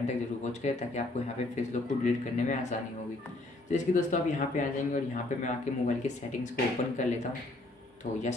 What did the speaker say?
तक जरूर वॉच करें ताकि आपको यहाँ पे फेस लॉक को डिलीट करने में आसानी होगी। तो इसके दोस्तों आप यहाँ पे आ जाएंगे और यहाँ पे मैं आके मोबाइल के सेटिंग्स को ओपन कर लेता हूँ। तो यस।